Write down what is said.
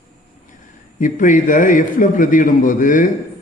இப்போ இதை எஃப்ல பிரதியிடும்போது.